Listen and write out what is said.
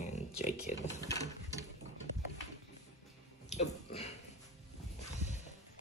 And J-Kid.